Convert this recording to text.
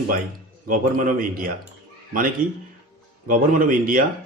By Government of India. মানে কি? Government of India.